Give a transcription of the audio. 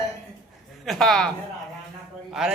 আর।